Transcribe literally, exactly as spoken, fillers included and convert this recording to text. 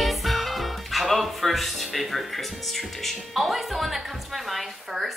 How about first favorite Christmas tradition? Always the one that comes to my mind first.